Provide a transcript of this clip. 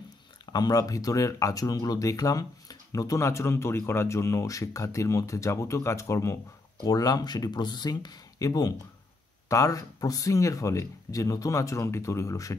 আমরা ভিতরের আচরণগুলো দেখলাম, নতুন আচরণ তৈরি করার জন্য শিক্ষার্থীর মধ্যে যাবতীয় কাজকর্ম করলাম, সেটি প্রসেসিং, এবং তার প্রসেসিংয়ের ফলে যে নতুন আচরণটি তৈরি হলো।